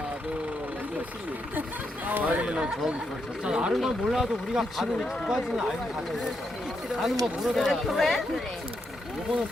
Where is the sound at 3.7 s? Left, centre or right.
Centre.